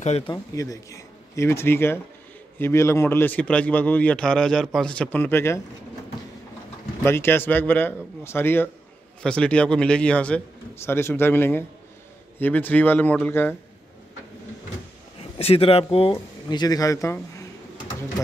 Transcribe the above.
दिखा देता हूँ। ये देखिए, ये भी 3 का है, ये भी अलग मॉडल है। इसकी प्राइस की बात करूँ, ये 18,556 रुपये का है। बाकी कैशबैक वगैरह सारी फैसिलिटी आपको मिलेगी यहाँ से, सारी सुविधा मिलेंगे। ये भी 3 वाले मॉडल का है। इसी तरह आपको नीचे दिखा देता हूँ।